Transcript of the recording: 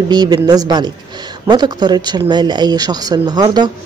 بالنسبة لك. ما تقترضش المال لأي شخص النهاردة.